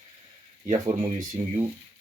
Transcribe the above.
Я формую сім'ю.